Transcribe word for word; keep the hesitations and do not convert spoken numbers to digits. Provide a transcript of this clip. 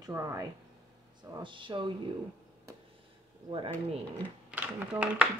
Dry. So I'll show you what I mean. I'm going to